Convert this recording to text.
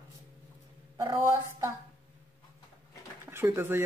Просто. А что это за